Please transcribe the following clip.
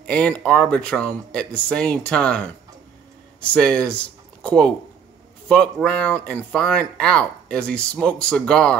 and Arbitrum at the same time. Says, quote, fuck round and find out as he smokes cigar.